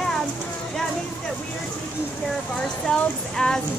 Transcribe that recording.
That means that we are taking care of ourselves as